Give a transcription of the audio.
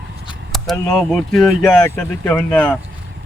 তাহলে ভর্তি হয়ে যা একটা দিকে হইন না।